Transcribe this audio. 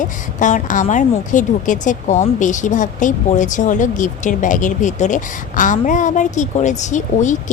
কারণ আমার মুখে ঢুকেছে কম, বেশিরভাগটাই পড়েছে হলো গিফটের ব্যাগের ভেতরে। আমরা আবার কি করেছি, ওই।